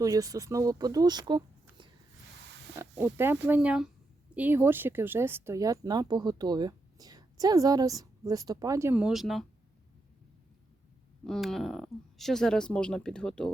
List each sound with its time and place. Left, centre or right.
0.0 s speech: centre
3.4 s speech: centre
11.3 s speech: centre